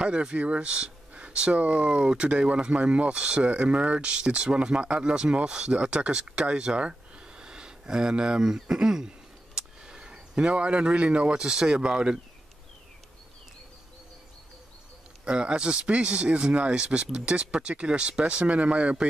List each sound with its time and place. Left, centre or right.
0.0 s speech: centre
15.2 s speech: centre